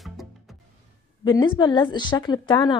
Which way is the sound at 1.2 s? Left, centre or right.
Centre.